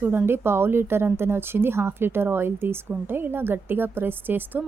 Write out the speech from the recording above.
చూడండి, పావు లీటర్ అంతనే వచ్చింది. Half litre oil తీసుకుంటే ఇలా గట్టిగా ప్రెస్ చేస్తూ.